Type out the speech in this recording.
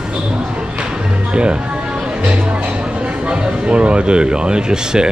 Yeah. What do I do? I just sit.